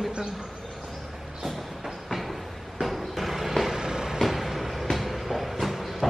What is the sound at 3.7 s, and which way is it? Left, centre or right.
Vehicle, centre.